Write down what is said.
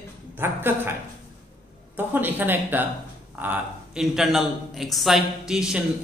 ধাক্কা খায়, তখন এখানে একটা ইন্টারনাল এক্সাইটেশন।